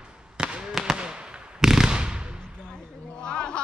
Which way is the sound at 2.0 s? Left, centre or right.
Right.